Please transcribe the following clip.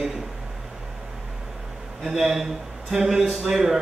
And then 10 minutes later,